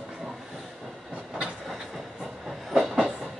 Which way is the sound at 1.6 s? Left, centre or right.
Centre.